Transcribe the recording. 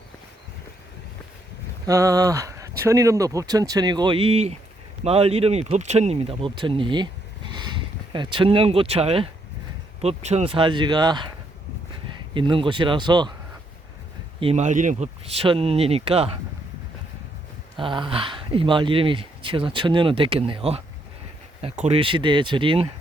천 이름도 법천천이고 이 마을 이름이 법천리입니다. 법천리. 천년고찰 법천사지가 있는 곳이라서 이 마을 이름이 법천리니까 이 마을 이름이 최소한 천년은 됐겠네요. 고려시대에 절인.